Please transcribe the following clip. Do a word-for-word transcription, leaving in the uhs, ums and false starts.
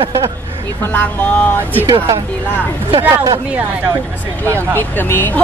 จีฝรั่งบ่จีฝรั่งจีล่า จีลาวก็มีอะไร จีอังกฤษก็มี